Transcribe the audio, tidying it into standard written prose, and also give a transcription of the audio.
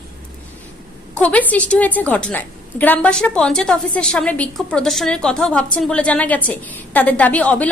ক্ষোভের সৃষ্টি হয়েছে ঘটনায়। গ্রামবাসীরা পঞ্চায়েত অফিসের সামনে বিক্ষোভ প্রদর্শনের কথাও ভাবছেন বলে জানা গেছে। তাদের দাবি,